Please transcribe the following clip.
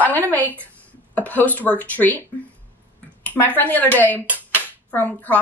I'm gonna make a post-work treat. My friend the other day from